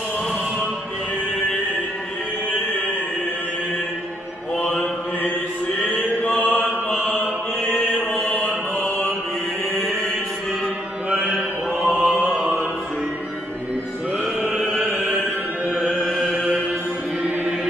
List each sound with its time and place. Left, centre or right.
5.8 s mantra: left
6.9 s mantra: left
11.1 s mantra: centre
12.4 s music: centre
14.5 s music: centre
15.0 s music: right
15.7 s music: right
16.1 s a sound: centre